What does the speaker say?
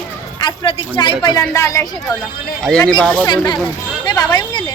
आज प्रतीकच्या आई पहिल्यांदा आल्या शिकवला. आई आणि बाबा दोन्ही पण. नाही, बाबा येऊन गेले.